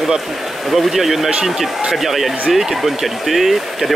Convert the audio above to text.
On va vous dire, il y a une machine qui est très bien réalisée, qui est de bonne qualité, qui a des